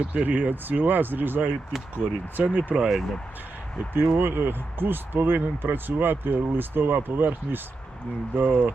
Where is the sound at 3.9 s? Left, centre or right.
Right.